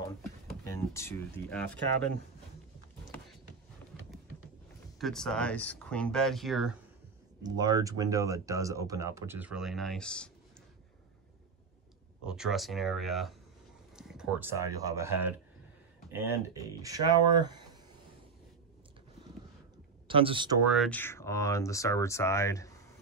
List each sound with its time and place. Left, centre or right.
0.7 s speech: centre
4.9 s speech: centre
7.4 s speech: centre
12.3 s speech: centre
20.1 s speech: right
20.7 s speech: centre